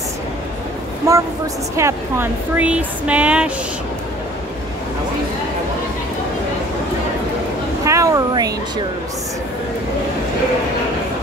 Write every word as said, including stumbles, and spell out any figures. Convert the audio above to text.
Marvel versus. Capcom three, Smash, Power Rangers.